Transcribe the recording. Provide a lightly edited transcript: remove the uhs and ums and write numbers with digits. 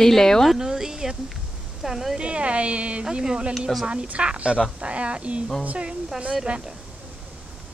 I laver? Der er noget i af dem. Der er noget i Det er, vi måler lige, hvor meget nitrat Er der? Der er i søen. Der er noget i den der.